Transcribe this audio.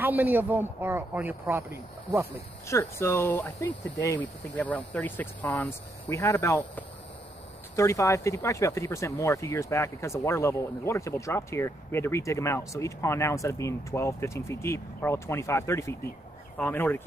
How many of them are on your property, roughly? Sure. So I think today we think we have around 36 ponds. We had about 35, 50, actually about 50% more a few years back because the water level and the water table dropped here. We had to redig them out. So each pond now, instead of being 12, 15 feet deep, are all 25, 30 feet deep in order to keep